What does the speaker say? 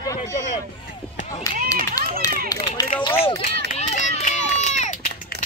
Go ahead, go ahead. Way to go, oh!